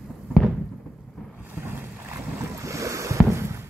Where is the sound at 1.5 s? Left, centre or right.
Right.